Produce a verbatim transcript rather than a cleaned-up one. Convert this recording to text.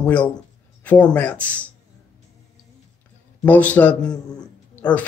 Wheel formats. Most of them are.